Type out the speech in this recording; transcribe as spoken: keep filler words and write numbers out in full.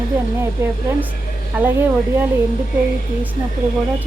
అన్నీ అయిపోయాయి ఫ్రెండ్స్. అలాగే వడియాలు ఎండిపోయి తీసినప్పుడు కూడా.